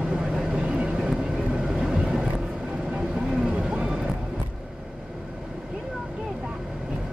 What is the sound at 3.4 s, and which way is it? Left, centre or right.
Vehicle, centre.